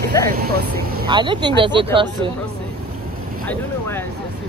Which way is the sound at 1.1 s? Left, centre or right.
Centre.